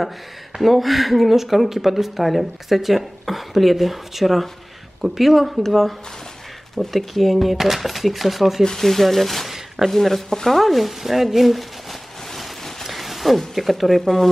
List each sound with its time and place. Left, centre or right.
0.6 s speech: centre
8.6 s speech: centre
10.6 s speech: centre
12.9 s a sound: centre
13.6 s speech: centre